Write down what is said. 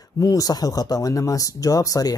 مو صح وخطأ وإنما جواب صريح.